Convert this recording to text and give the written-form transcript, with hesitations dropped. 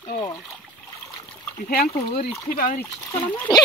अ ओमफ्राय आंखौ ओरै फैबा ओरै खिथु खालामो।